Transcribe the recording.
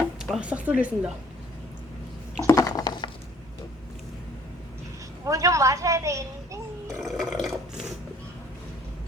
아, 싹 쏠렸습니다. 물 좀 마셔야 되겠는데.